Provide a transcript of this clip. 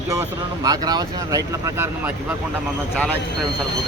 ఉద్యోగస్తులను మాకు రావాల్సిన రైట్ల ప్రకారం మాకు ఇవ్వకుండా మమ్మల్ని చాలా చిత్రహింసలు.